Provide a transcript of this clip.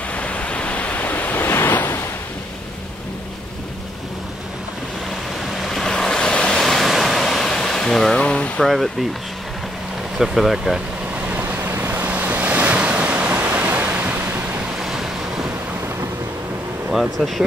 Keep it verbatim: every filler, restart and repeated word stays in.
We have our own private beach, except for that guy. Lots of shit.